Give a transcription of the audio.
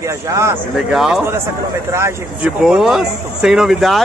Viajar. Legal. Fez toda essa quilometragem. De boa, sem novidade.